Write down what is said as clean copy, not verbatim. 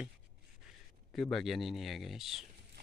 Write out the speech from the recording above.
Ke bagian ini ya guys.